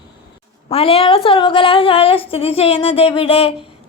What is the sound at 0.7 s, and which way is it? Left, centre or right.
A woman's voice, left.